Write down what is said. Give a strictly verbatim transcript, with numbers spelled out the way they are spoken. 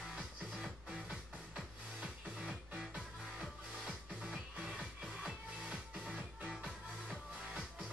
(no speech)